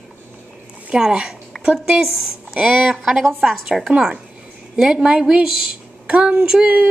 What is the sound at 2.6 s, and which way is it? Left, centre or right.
Speech, right.